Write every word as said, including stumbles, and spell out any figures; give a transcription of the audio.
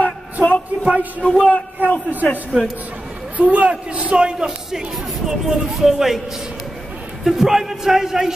To occupational work health assessments for workers signed off sick for four, more than four weeks. The privatisation.